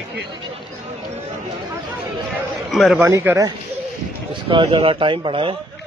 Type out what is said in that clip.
मेहरबानी करें, इसका ज़रा टाइम बढ़ाएं।